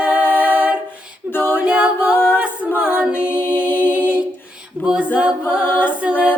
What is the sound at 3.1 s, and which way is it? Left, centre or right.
Music, left.